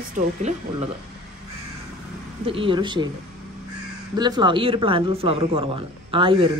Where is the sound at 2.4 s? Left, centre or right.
Centre.